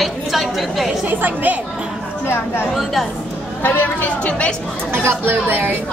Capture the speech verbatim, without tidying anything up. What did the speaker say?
It's like toothpaste. It tastes like mint. Yeah, it does. It really does. Have you ever tasted toothpaste? I got blueberry.